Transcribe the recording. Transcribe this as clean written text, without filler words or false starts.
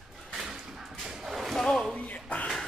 Oh yeah.